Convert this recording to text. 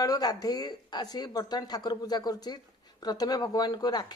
ଗାଧେଇ ଆସି ବର୍ତ୍ତମାନ ଠାକୁର ପୂଜା କରୁଛି। ପ୍ରଥମେ ଭଗବାନଙ୍କୁ ରାକ୍ଷୀ।